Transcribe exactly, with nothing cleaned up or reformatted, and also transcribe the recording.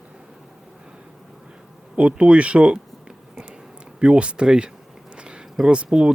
Отой, що пёстрый розплод.